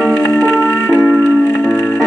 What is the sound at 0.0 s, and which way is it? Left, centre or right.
Music, centre.